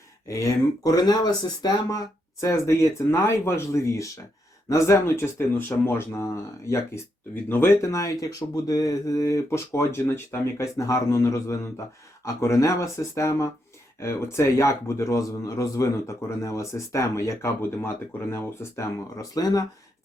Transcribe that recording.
Коренева система — це, здається, найважливіше. Наземну частину ще можна якось відновити, навіть якщо буде пошкоджена чи там якась негарно не розвинута. А коренева система, оце як буде розвинута коренева система, яка буде мати кореневу систему рослина,